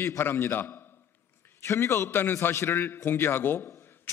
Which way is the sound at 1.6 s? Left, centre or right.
Left.